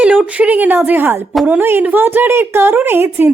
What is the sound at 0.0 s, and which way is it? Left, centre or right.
A woman's voice, right.